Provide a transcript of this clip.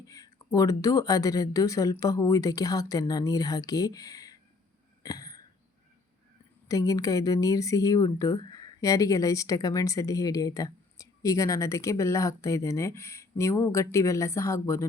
ಒಡೆದು ಅದರದ್ದು ಸ್ವಲ್ಪ ಹೂವು ಇದಕ್ಕೆ ಹಾಕ್ತೇನೆ ನಾನು ನೀರು ಹಾಕಿ. ತೆಂಗಿನಕಾಯಿದು ನೀರು ಸಿಹಿ ಉಂಟು, ಯಾರಿಗೆಲ್ಲ ಇಷ್ಟ ಕಮೆಂಟ್ಸಲ್ಲಿ ಹೇಳಿ ಆಯಿತಾ. ಈಗ ನಾನು ಅದಕ್ಕೆ ಬೆಲ್ಲ ಹಾಕ್ತಾ ಇದ್ದೇನೆ. ನೀವು ಗಟ್ಟಿ ಬೆಲ್ಲ ಸಹ ಹಾಕ್ಬೋದು.